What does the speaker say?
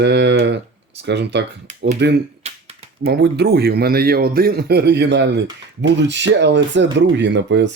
Це, скажімо так, один, мабуть, другий. У мене є один оригінальний. Будуть ще, але це другий на PS.